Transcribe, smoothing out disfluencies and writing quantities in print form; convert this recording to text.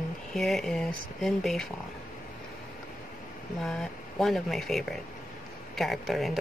Here is Lin Beifong, one of my favorite character in the